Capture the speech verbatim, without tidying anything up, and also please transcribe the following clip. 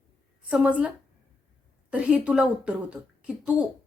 समजलं? तर हे तुला उत्तर होतं की तू.